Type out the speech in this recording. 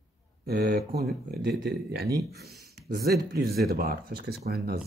يعني Z plus Z barre، فاش كتكون عندنا.